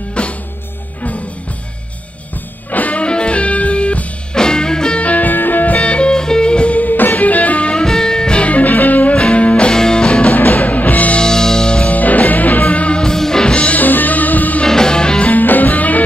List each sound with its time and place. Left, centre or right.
0.2 s music: left
2.7 s music: left
5.0 s music: left
5.8 s music: left
7.8 s music: centre; by 9.1 s left
9.1 s music: left
9.7 s music: centre
10.3 s music: left
11.1 s music: centre
13.7 s music: left
14.6 s music: centre
15.3 s music: left